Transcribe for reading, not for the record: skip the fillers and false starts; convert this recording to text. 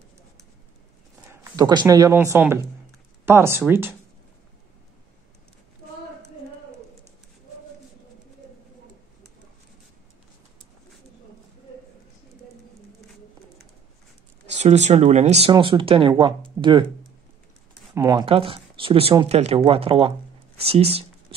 Donc شنو هي l'ensemble par suite؟ ال solution الأولاني، ال solution الثاني هو 2 moins 4، ال solution الثالث هو 3 6.